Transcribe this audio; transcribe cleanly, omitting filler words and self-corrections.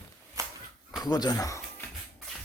그거잖아.